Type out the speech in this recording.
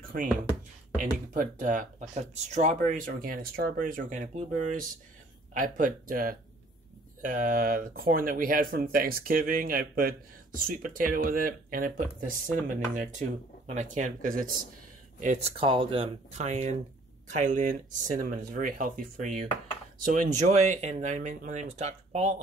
Cream, and you can put like strawberries, organic blueberries. I put the corn that we had from Thanksgiving. I put sweet potato with it, and I put the cinnamon in there too when I can, because it's called Kylin cinnamon. It's very healthy for you. So enjoy, and my name is Dr. Paul.